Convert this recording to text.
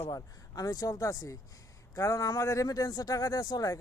আমি চলতাছি, কারণ আমাদের রেমিটেন্সের টাকা দিয়ে চলে।